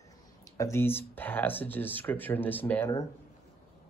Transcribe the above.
of these passages of Scripture in this manner.